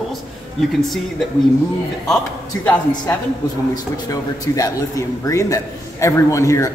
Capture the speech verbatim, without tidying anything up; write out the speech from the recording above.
You can see that we moved up. two thousand seven was when we switched over to that lithium green that everyone here